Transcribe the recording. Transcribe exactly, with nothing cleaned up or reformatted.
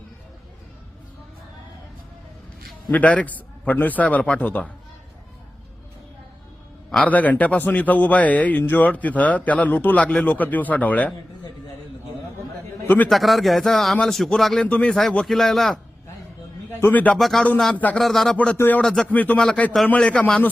मी direct Fadnavis साहेबाला पाठवतो. अर्ध्या घंट्यापासून इथं उभा आहे इंजुर्ड, तिथं त्याला लुटू लागले लोक दिवसा ढवळ्या. तुम्ही तक्रार घ्यायचा आम्हाला शिकू लागले ना तुम्ही साहेब वकिलाला. तुम्ही डब्बा काढून आम- तक्रारदारापुढे तो एवढा जखमी, तुम्हाला काही तळमळ आहे का माणूस?